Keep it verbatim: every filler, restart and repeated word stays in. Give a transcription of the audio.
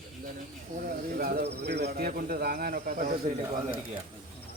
അത് ഒരു വ്യക്തിയെ കൊണ്ട് താങ്ങാനൊക്കാത്ത അവസ്ഥയിലേക്ക് വന്നിരിക്കുകയാണ്.